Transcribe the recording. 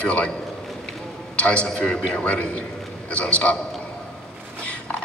Feel like Tyson Fury being ready is unstoppable.